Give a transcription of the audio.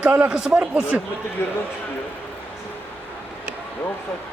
Alakası var mı pozisyon? Metre geriden çıkıyor. Ne offside?